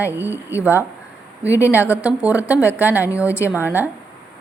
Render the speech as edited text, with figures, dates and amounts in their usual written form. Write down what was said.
ഇവ വീടിനകത്തും പുറത്തും വെക്കാൻ അനുയോജ്യമാണ്.